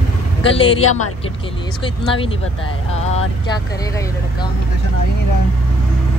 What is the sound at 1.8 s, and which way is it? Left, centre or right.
Music, left.